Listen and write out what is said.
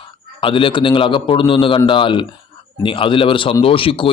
അതിലേക്ക് നിങ്ങൾ അകപ്പെടുന്നു എന്ന് കണ്ടാൽ അതിലവർ സന്തോഷിക്കുകയും.